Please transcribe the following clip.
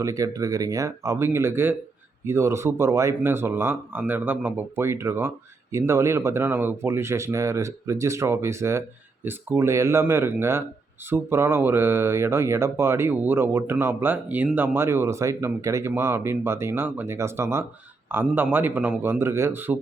சொல்லி கேட்டிருக்கிறீங்க. அவங்களுக்கு இது ஒரு சூப்பர் வாய்ப்புன்னே சொல்லலாம். அந்த இடம் தான் இப்போ நம்ம போயிட்டுருக்கோம். இந்த வழியில் பார்த்தீங்கன்னா நமக்கு police station, register office, school எல்லாமே இருக்குங்க. சூப்பரான ஒரு இடம். எடப்பாடி ஊரை ஒட்டுனாப்புல இந்த மாதிரி ஒரு சைட் நமக்கு கிடைக்குமா அப்படின்னு பார்த்தீங்கன்னா கொஞ்சம் கஷ்டம்தான். அந்த மாதிரி இப்போ நமக்கு வந்திருக்கு.